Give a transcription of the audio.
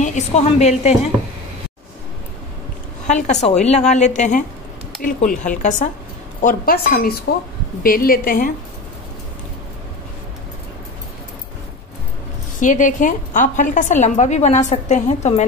इसको हम बेलते हैं। हल्का सा ऑयल लगा लेते हैं, बिल्कुल हल्का सा, और बस हम इसको बेल लेते हैं। ये देखें, आप हल्का सा लंबा भी बना सकते हैं, तो मैं।